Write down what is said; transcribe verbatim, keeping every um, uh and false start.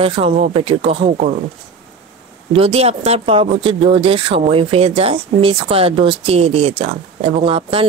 সম্ভব এটি গ্রহণ করুন। যদি আপনার পরবর্তী ডোজের সময় হয়ে যায়, মিস করা ডোজটি এড়িয়ে যান এবং আপনার।